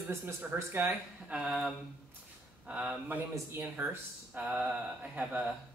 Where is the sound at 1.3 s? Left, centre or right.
Right.